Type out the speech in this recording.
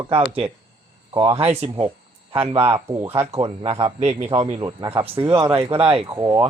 97 ขอให้ 16ธันวาปู่คัดคนนะครับ เลขมีเข้ามีหลุดนะครับ ซื้ออะไรก็ได้ขอ